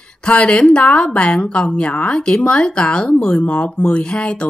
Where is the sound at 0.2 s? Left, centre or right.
Left.